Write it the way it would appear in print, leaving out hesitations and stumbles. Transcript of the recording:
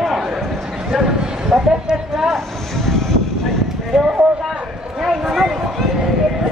私たちは情報がないままに。